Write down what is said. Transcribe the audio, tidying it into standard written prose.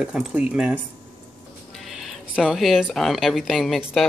A complete mess. So here's everything mixed up.